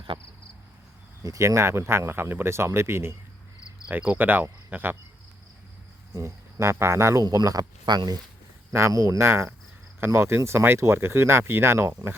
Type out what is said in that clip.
ครับ นี่เทียงนาเพิ่นพังนะครับนี่บ่ได้ซ้อมเลยปีนี้ ไก่โกกระเดานะครับ นี่หน้าป่าหน้าลุงผมละครับฟังนี่หน้ามูลหน้าคันบอกถึงสมัยทวดก็คือหน้าพีหน้านอกนะ